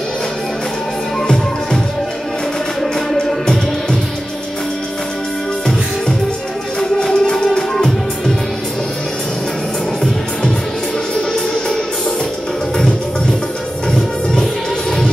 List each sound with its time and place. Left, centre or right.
1.2 s music: centre
2.8 s music: centre
7.0 s music: centre
13.9 s music: centre